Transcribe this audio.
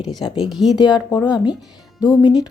যাবে। ঘি দেওয়ার পরও আমি 2 মিনিট।